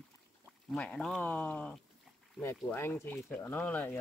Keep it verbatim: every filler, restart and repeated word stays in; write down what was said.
Mẹ nó, mẹ của anh thì sợ nó lại.